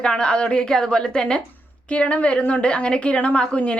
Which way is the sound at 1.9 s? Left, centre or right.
Left.